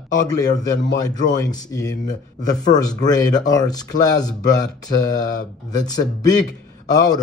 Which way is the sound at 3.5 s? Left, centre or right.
Centre.